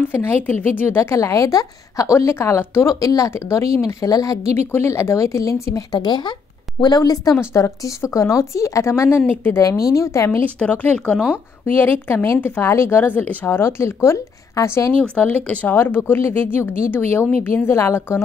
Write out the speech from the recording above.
في نهاية الفيديو ده كالعادة هقولك على الطرق اللي هتقدري من خلالها تجيبي كل الأدوات اللي انت محتاجاها. ولو لسه ما اشتركتيش في قناتي أتمنى انك تدعميني وتعملي اشتراك للقناة، ويا ريت كمان تفعلي جرس الإشعارات للكل عشان يوصلك اشعار بكل فيديو جديد ويومي بينزل على القناة.